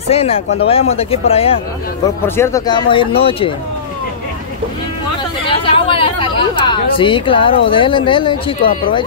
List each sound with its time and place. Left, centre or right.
0.1 s speech: centre
2.2 s speech: centre
5.5 s a woman's voice: centre